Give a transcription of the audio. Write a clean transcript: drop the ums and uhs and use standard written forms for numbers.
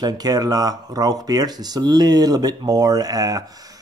Glencairn Rauchbier. It's a little bit more.